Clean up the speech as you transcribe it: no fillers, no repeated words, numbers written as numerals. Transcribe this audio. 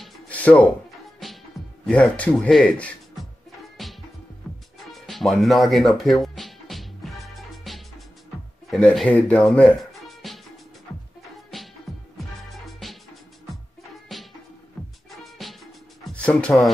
So, you have two heads. My noggin up here and that head down there. Sometimes